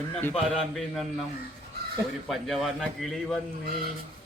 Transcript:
പറമ്പിൽ നിന്നും ഒരു പഞ്ചവർണ്ണ കിളി വന്നേ.